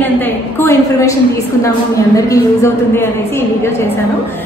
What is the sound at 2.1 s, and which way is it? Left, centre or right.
A woman's voice, centre.